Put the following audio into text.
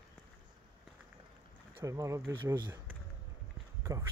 To je malo bez veze. Kako.